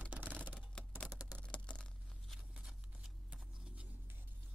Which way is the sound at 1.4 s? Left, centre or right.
Left.